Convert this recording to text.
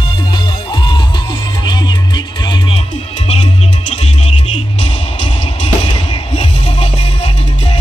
रावण मिट जाएगा परंतु झुकेगा नहीं।